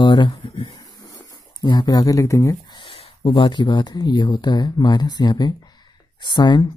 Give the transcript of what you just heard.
और यहाँ पे आगे लिख देंगे, वो बात की बात है, ये होता है माइनस यहाँ पे साइन।